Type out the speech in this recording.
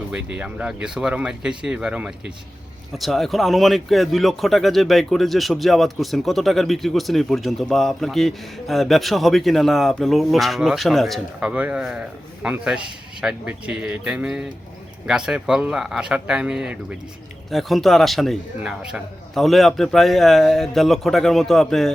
ডুবে দিই আমরা গেছোবারও মার খেয়েছি, এবারও মার খেয়েছি। আচ্ছা, এখন আনুমানিক 2 লক্ষ টাকা যে ব্যয় করে যে সবজি আবাদ করছেন, কত টাকার বিক্রি করছেন এই পর্যন্ত? বা আপনার কি ব্যবসা হবে কিনা, না আপনি লোকসানে আছেন? হবে 50-60 বেচি। এই টাইমে গাছে ফল আসার টাইমে ডুবে দিছি। এখন তো আর আশা নেই। না, আসা না। তাহলে আপনি প্রায় 1.5 লক্ষ টাকার মতো আপনি।